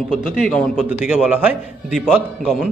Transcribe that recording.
পদ্ধতি, এই গমন পদ্ধতিকে বলা হয় দ্বিপদ গমন।